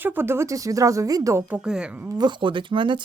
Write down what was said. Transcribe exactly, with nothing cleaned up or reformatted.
Що подивитись відразу відео, поки виходить в мене.